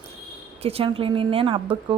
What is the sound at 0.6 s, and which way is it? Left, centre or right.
A woman's voice, right.